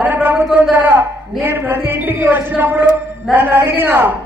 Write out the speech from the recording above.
మన ప్రభుత్వం ద్వారా నేను ప్రతి ఇంటికి వచ్చినప్పుడు నన్ను అడిగిన